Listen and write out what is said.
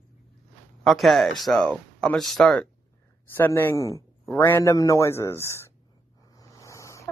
Okay, so I'm gonna start sending random noises.